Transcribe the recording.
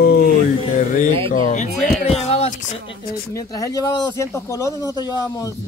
Uy, qué rico. Él siempre llevaba, mientras él llevaba 200 colones, nosotros llevábamos.